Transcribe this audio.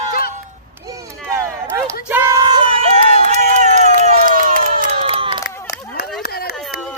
하나, 둘, 셋. 너무 잘하셨습니다.